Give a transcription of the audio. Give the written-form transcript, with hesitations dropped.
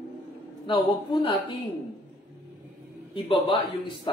Now, wag po nating ibaba yung